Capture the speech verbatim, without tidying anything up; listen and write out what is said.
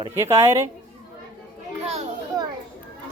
हे काय रे?